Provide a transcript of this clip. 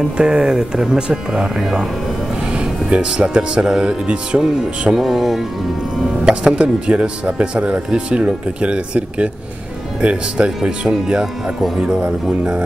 De 3 meses para arriba. Es la tercera edición, somos bastante luthieres a pesar de la crisis, lo que quiere decir que esta exposición ya ha cogido alguna